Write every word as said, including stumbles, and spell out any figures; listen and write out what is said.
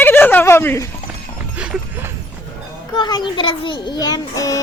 Biegnę za wami! Kochani, teraz jem y,